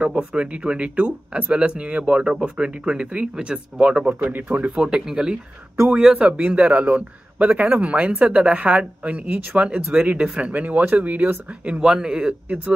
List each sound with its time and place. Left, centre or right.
0.0 s speech: right
4.6 s speech: centre
6.1 s speech: right
10.5 s speech: right
11.7 s speech: centre